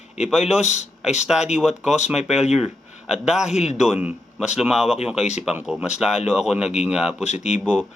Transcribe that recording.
If I lost, I study what caused my failure. At dahil doon, mas lumawak yung kaisipan ko. Mas lalo ako naging positibo.